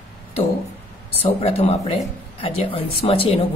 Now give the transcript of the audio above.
તો સૌપ્રથમ આપણે આ જે અંશમાં છે એનો